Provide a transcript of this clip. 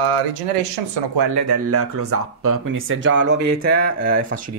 Regeneration sono quelle del close up, quindi se già lo avete è facilissimo.